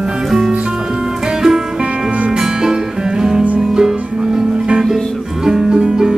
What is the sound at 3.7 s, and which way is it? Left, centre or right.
Music, centre.